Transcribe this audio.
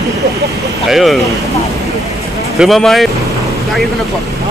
Ayun. Sumamay. Lagi ko na po.